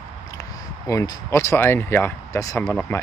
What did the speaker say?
Und Ortsverein, ja, das haben wir nochmal.